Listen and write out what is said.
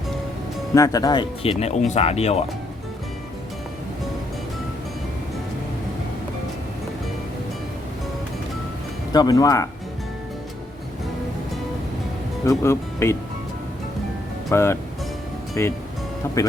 น่าจะได้เขียนในองศาเดียวอ่ะ ก็เป็นว่า อึบอึบปิด เปิด ปิด ถ้าปิด